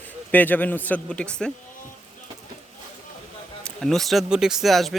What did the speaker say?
পেয়ে যাবেন নুসরাত বুটিক্সে। নুসরাত বুটিক্সে আসবেন।